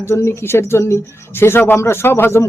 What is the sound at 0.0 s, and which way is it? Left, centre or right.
Speech, left.